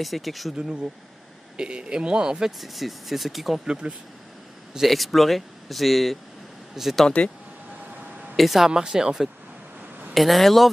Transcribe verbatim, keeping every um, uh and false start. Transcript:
Essayer quelque chose de nouveau. Et, et moi, en fait, c'est- c'est c'est ce qui compte le plus. J'ai exploré, j'ai j'ai tenté, et ça a marché, en fait. And I love.